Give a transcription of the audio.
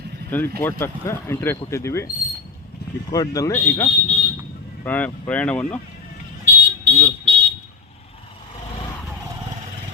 Chandragiri ಕೋಟಕ್ಕೆ entry ಕೊಟ್ಟಿದ್ದೀವಿ. ಈ ಕೋಟದಲ್ಲಿ ಈಗ ಪ್ರಯಾಣವನ್ನು ಮುಂದುವರಿಸ್ತೀವಿ.